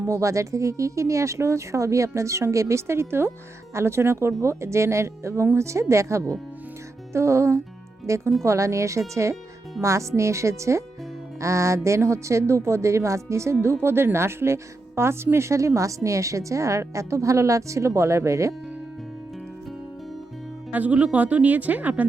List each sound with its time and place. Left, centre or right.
0.0 s speech: right
20.7 s speech: right